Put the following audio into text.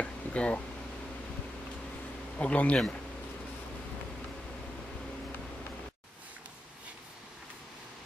Go oglądniemy.